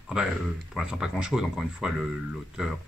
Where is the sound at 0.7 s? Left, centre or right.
Centre.